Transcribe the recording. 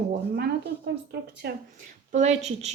У мене тут конструкція. Плечі.